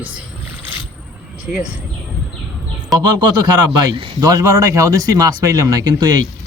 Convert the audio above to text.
ঠিক আছে। কপাল কত খারাপ ভাই, 10-12টা খেওয়া দিচ্ছি, মাছ পাইলাম না, কিন্তু এই।